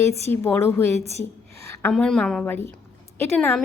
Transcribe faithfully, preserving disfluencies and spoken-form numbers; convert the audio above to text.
হয়েছি, বড় হয়েছি, আমার মামা বাড়ি। এটা নামে।